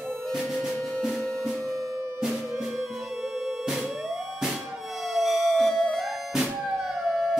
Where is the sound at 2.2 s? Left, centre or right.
Centre.